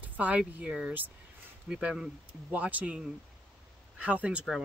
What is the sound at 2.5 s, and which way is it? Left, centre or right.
Speech, right.